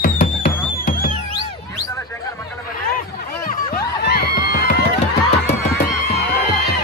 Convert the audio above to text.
Shankar Mangalpalli.